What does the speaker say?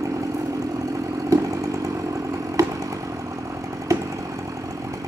(no speech)